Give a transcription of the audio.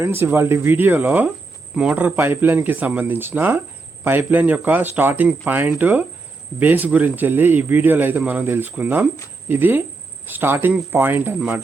Friends, ఇవాళ వీడియోలో motor pipe లైన్కి సంబంధించిన పైప్ లైన్ యొక్క starting point base గురించి వెళ్ళి ఈ వీడియోలో అయితే మనం తెలుసుకుందాం. ఇది స్టార్టింగ్ పాయింట్ అన్నమాట.